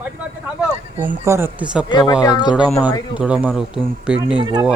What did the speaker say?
ओंकार हत्तीचा प्रवास दोडामार्ग, दोडामार्गातून पेडणे, गोवा.